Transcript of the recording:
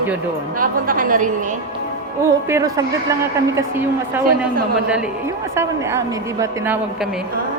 Doon. Nakapunta ka na rin eh? Oo, pero saglit lang nga kami kasi yung asawa niya Sino kasama mo? mamadali. Yung asawa ni Ami, di ba tinawag kami? Ah.